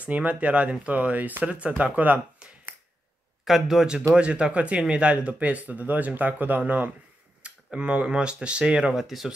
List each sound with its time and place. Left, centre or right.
0.0 s speech: right
3.4 s speech: centre
4.2 s speech: right
7.4 s speech: right
8.9 s speech: centre